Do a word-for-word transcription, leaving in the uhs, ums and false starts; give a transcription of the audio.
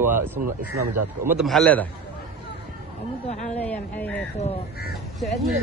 Waa Snapchatka. Ummadda maxaa leedahay? Ummadda waxaan leeyahay, maxay ahayd oo socodni.